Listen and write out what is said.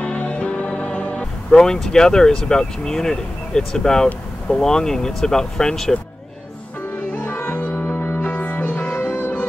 Growing together is about community. It's about belonging. It's about friendship.